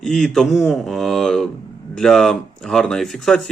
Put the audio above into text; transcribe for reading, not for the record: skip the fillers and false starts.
І тому для гарної фіксації.